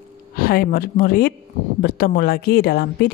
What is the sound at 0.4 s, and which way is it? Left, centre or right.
A woman's voice, left.